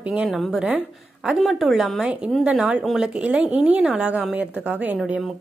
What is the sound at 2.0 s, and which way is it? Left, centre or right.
A woman's voice, right.